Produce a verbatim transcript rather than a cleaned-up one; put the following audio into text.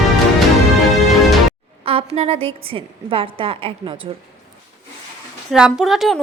আপনারা দেখছেন বার্তা এক নজর। রামপুরহাটে।